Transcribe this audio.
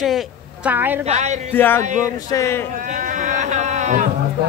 Cair kok diambung sik.